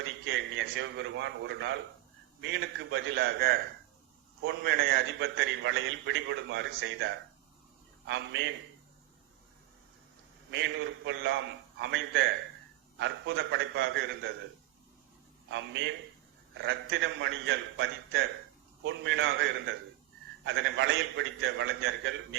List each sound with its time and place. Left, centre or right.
0.0 s a man's voice: right
10.5 s a man's voice: right
15.4 s a man's voice: right
18.8 s a man's voice: right